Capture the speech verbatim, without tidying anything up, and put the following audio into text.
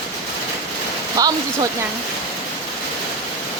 บ่เอามึงสิสดหยัง